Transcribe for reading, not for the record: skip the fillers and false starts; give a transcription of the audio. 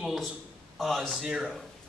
Equals 0.